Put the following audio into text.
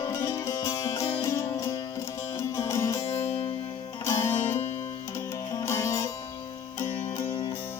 (no speech)